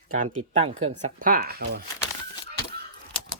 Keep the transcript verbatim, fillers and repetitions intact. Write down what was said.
การติดตั้งเครื่องซักผ้าเขาอะ